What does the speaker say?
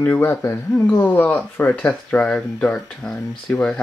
New weapon. I'm gonna go out for a test drive in dark time, see what